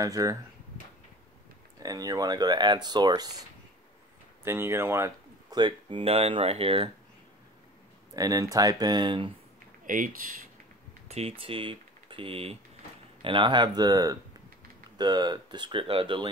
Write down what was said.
Manager, and you want to go to add source. Then you're going to want to click none right here, and then type in HTTP, and I'll have the link.